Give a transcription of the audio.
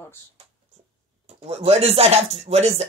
What does that have to? What is?